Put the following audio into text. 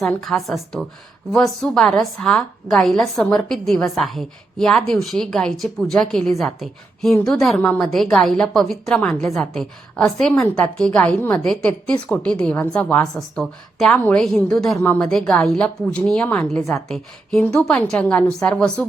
सण खास असतो. वसुबारस हा गायीला समर्पित दिवस आहे. या दिवशी गायीची पूजा केली जाते. हिंदू धर्मामध्ये गायीला पवित्र मानले जाते. असे म्हणतात की गायींमध्ये 33 कोटी देवांचा वास असतो. त्यामुळे हिंदू धर्मामध्ये गायीला पूजनीय मानले जाते. हिंदू पंचांगानुसार वसु.